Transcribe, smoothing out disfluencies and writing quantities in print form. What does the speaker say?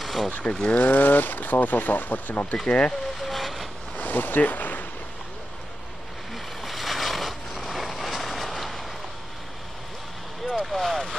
そう、しっかりギューッと、そうそうそう、こっち乗ってけ。こっち。